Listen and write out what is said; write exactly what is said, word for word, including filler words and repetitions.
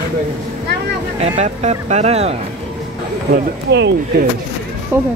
Wow, guys. Oke.